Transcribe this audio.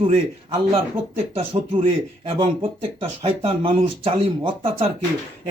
আল্লাহর প্রত্যেকটা শত্রুরে এবং প্রত্যেকটা শয়তান মানুষ জালিম অত্যাচারকে।